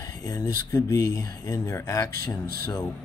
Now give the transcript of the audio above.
And this could be in their actions. So